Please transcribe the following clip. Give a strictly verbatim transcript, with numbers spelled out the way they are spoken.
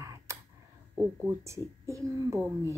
Ukuthi imbongi.